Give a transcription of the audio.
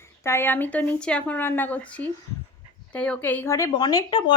তাই আমি তো নিচে এখন রান্না করছি, তাই ওকে এই ঘরে অনেকটা বড়।